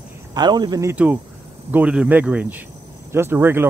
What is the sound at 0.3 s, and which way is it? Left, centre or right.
Speech, centre.